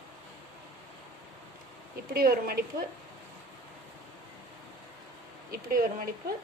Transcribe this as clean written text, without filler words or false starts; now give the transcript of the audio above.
இப்படி ஒரு மடிப்பு, இப்படி ஒரு மடிப்பு.